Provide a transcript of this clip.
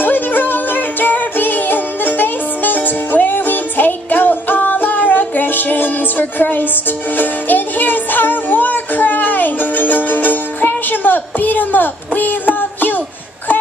With roller derby in the basement, where we take out all our aggressions for Christ. And here's our war cry. Crash 'em up, beat 'em up, we love you.